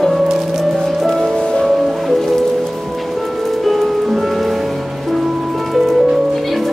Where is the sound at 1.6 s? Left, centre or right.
Centre.